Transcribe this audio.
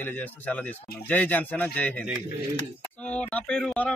తెలియజేస్తూ సెలవు తీసుకున్నాం. జై జనసేన, జై హింద్. సో నా పేరు.